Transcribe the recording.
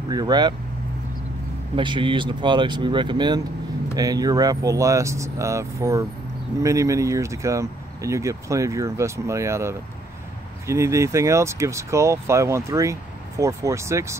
Your wrap. Make sure you're using the products we recommend, and your wrap will last for many, many years to come, and you'll get plenty of your investment money out of it. If you need anything else, give us a call, 513-446.